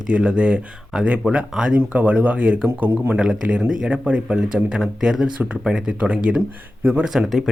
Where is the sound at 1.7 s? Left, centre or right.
Right.